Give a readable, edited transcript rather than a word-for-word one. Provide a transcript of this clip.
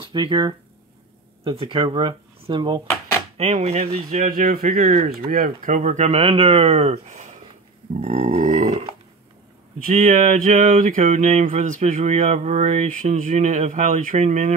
Speaker. That's the Cobra symbol. And we have these G.I. Joe figures. We have Cobra Commander. G.I. Joe, the code name for the Special Operations Unit of highly trained men.